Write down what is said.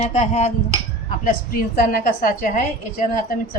का ह्या आपल्या स्प्रिंगचा ना का साचा आहे, याच्यानं आता मी.